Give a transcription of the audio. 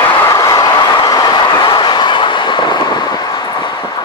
(no speech)